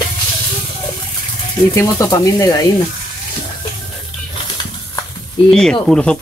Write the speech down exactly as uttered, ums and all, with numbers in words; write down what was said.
Hicimos sopamín de gallina. Y, y es puro.